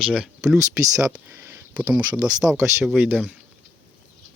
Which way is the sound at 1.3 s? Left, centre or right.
Right.